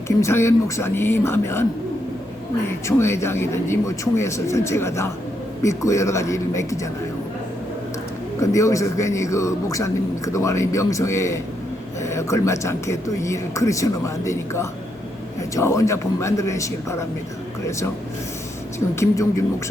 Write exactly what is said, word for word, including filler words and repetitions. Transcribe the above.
김상현 목사님 하면 우리 총회장이든지 뭐 총회에서 전체가 다 믿고 여러 가지 일을 맡기잖아요. 근데 여기서 괜히 그 목사님 그동안의 명성에 걸맞지 않게 또 일을 그르쳐 놓으면 안 되니까 좋은 작품 만들어내시길 바랍니다. 그래서 지금 김종준 목사.